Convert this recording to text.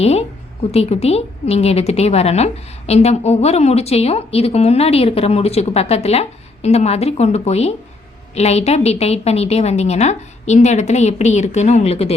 குத்தி குத்தி நீங்கள் எடுத்துகிட்டே வரணும். இந்த ஒவ்வொரு முடிச்சையும் இதுக்கு முன்னாடி இருக்கிற முடிச்சுக்கு பக்கத்தில் இந்த மாதிரி கொண்டு போய் லைட்டாக இப்படி டைட் பண்ணிகிட்டே வந்தீங்கன்னா இந்த இடத்துல எப்படி இருக்குன்னு உங்களுக்கு தெரியும்.